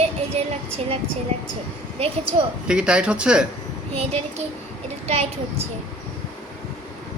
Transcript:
এই যে লাগছে লাগছে লাগছে, দেখেছো? এটা কি টাইট হচ্ছে? হ্যাঁ, এটা টাইট হচ্ছে।